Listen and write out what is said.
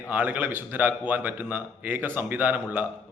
ആളുകളെ വിശുദ്ധരാക്കുവാൻ പറ്റുന്ന ഏക സംവിധാനമുള്ള